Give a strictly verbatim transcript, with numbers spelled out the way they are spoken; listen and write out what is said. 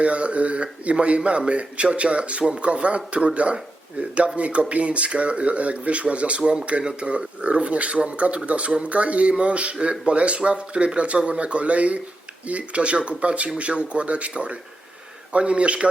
I mojej mamy, ciocia Słomkowa, Truda, dawniej Kopieńska, jak wyszła za Słomkę, no to również Słomka, Truda Słomka i jej mąż Bolesław, który pracował na kolei i w czasie okupacji musiał układać tory. Oni mieszkali